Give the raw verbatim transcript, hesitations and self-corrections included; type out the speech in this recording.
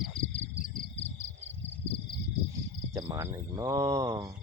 จะหมานอีกเนาะ.